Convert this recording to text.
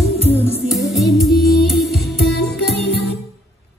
Thường dìu em đi tán cây nắng.